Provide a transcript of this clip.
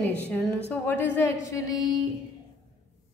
So what is the actually